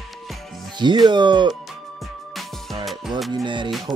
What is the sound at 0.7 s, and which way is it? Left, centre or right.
Speech, centre.